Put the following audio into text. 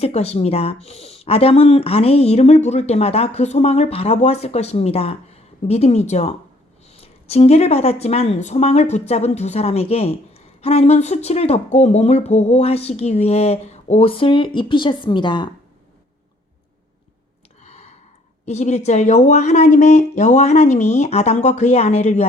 것입니다. 아담은 아내의 이름을 부를 때마다 그 소망을 바라보았을 것입니다. 믿음이죠. 징계를 받았지만 소망을 붙잡은 두 사람에게 하나님은 수치를 덮고 몸을 보호하시기 위해 옷을 입히셨습니다. 21절 여호와 하나님이 아담과 그의 아내를 위하여